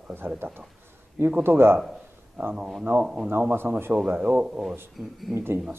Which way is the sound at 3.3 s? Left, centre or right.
Right.